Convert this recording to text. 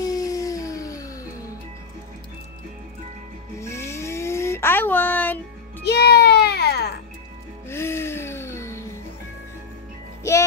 I won! Yeah! Yeah!